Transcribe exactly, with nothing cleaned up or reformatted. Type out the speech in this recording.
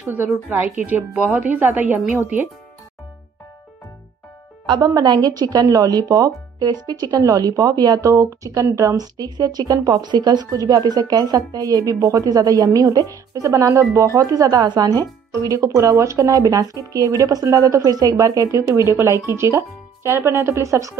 तो ज़रूर ट्राई कीजिए, बहुत ही ज़्यादा यम्मी होती है। अब हम बनाएंगे chicken lollipop, crispy chicken lollipop या तो chicken drum sticks या चिकन पॉप्सिकल्स, कुछ भी आप इसे कह सकते हैं। ये भी बहुत ही ज़्यादा यम्मी होते हैं। इसे बनाना बहुत ही ज़्यादा आसान है। तो वीडियो को पूरा वॉच करना है बिना स्किप किए। वीडियो पसंद आता है तो फिर से एक बार कहती हूँ कि वीडियो को लाइक कीजिएगा, चैनल पर नए तो प्लीज़ सब्सक्राइब।